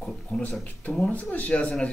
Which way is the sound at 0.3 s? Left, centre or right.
Left.